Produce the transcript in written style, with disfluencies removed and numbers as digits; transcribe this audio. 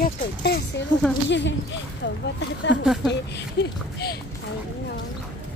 Yog kawm tag xwb los thaum npau taws tau ces.